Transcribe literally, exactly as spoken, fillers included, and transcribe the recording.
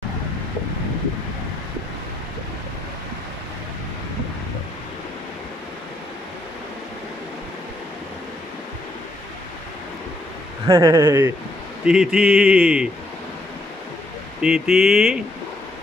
Hey, Titi, Titi.